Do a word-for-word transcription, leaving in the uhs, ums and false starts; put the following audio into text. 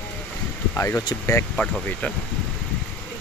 আর এটা হচ্ছে back part হবে এটা।